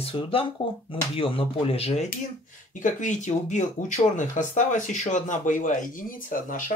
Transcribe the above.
Свою дамку мы бьем на поле g1. И, как видите, у черных осталась еще одна боевая единица, одна шашка.